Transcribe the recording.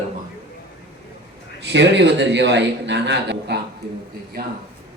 શેરડીવદર જેવા એક નાના કામ કર્યું કે જ્યાં.